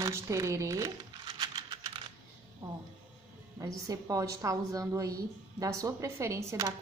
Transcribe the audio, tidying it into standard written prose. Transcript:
De tererê, ó. Mas você pode estar usando aí da sua preferência, da